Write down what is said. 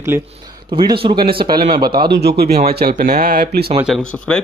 लिए। तो वीडियो शुरू करने से पहले मैं बता दूं, जो कोई भी हमारे चैनल पर नया है प्लीज़ हमारे चैनल को सब्सक्राइब।